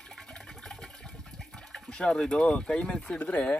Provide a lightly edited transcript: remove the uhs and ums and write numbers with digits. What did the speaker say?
ಹುಷಾರು, ಇದು ಕೈ ಮೇಲೆ ಸಿಡಿದ್ರೆ.